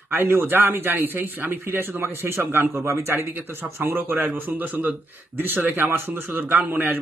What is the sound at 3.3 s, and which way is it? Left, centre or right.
Speech, right.